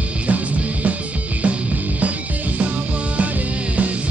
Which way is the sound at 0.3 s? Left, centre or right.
Right.